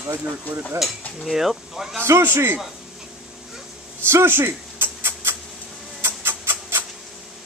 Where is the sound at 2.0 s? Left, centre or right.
Right.